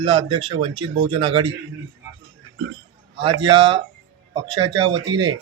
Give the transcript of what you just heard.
जिल्हा अध्यक्ष, वंचित बहुजन आघाडी. आज या पक्षाच्या वतीने.